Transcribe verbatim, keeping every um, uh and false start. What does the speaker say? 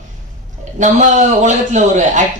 நம்ம உலகத்துல ஒரு ஆக்ட்.